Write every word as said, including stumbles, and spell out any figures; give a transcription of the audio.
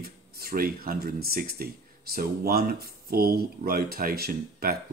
three hundred and sixty. So one full rotation backwards.